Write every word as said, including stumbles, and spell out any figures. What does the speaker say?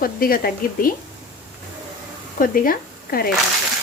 కొద్దిగా తగ్గిద్ది. కొద్దిగా కరివేపాకు.